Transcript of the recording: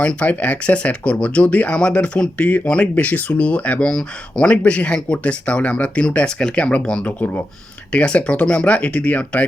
0.5x set করব। যদি আমাদের ফোনটি অনেক বেশি স্লো এবং অনেক বেশি হ্যাং করতেছে তাহলে আমরা তিনটা স্কেলকে আমরা বন্ধ করব, ঠিক আছে। প্রথমে আমরা এটি দিয়ে ট্রাই।